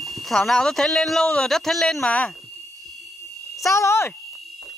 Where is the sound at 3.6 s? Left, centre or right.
Left.